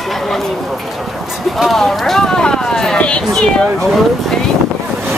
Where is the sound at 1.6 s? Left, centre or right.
Centre.